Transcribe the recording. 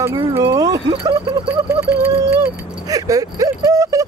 Dulu.